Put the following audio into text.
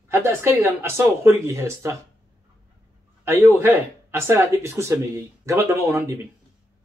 Hadda askarigan asagoo qorigii heesta ayuu asagaa dhib isku sameeyey, gabadha ma unan dhibin.